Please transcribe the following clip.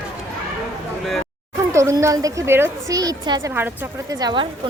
এখন তরুণ দল দেখে বেরোচ্ছি, ইচ্ছা আছে ভারত চক্রতে যাওয়ার।